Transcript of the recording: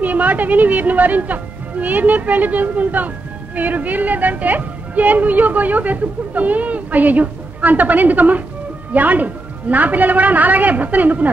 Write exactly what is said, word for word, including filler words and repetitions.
మీ మాట విని వీరిని వరించాం, వీరినే పెళ్లి చేసుకుంటాం. మీరు వీల్లేదంటే ఏ నుయ్యో గొయ్యో వెతుక్కుంటాం. అయ్యయ్యో, అంత పని ఎందుకమ్మా? ఏమండి, నా పిల్లలు కూడా నాలాగే భర్తను ఎన్నుకున్నారు.